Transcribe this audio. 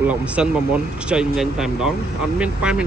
ឡុកម៉ាស៊ីនបងប្អូនខ្ចីញញតែម្ដងអត់មានប៉ះមាន។